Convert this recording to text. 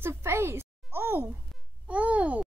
It's a face. Oh. Ooh.